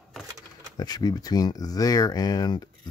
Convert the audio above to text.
That should be between there and